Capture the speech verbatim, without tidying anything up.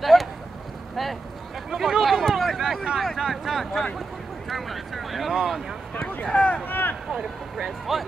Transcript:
Hey. Back, time, time, time, time. Turn with it, turn with it. On. What?